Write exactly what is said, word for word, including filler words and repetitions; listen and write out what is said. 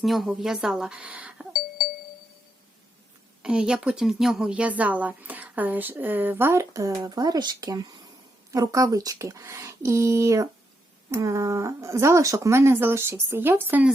Нього в'язала, я потім з нього в'язала вар, варежки, рукавички, і залишок у мене залишився. Я все не